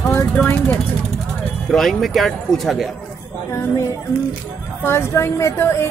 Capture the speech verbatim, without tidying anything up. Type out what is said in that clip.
और ड्राइंग भी अच्छी थी। ड्राइंग में क्या पूछा गया? फर्स्ट ड्राइंग में तो एक।